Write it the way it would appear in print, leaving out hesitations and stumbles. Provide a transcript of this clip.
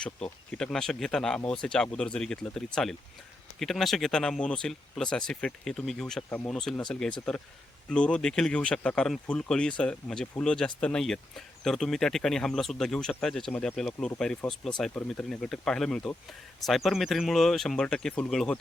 शकतो. कीटकनाशक घेताना अमावस्येच्या अगोदर जरी घेतलं तरी चालेल. कीटकनाशक घेताना मोनोसिल प्लस ॲसिफेट हे तुम्ही घेऊ शकता. मोनोसिल नसेल घ्यायचं तर क्लोरो देखील घेऊ शकता, कारण फुलकळी म्हणजे फुलं जास्त नाही आहेत तर तुम्ही त्या ठिकाणी हमलासुद्धा घेऊ शकता, ज्याच्यामध्ये आपल्याला chlorpyrifos plus cypermethrin हे घटक पाहायला मिळतो. सायपरमेथ्रिनमुळं 100% फुलगळ होते.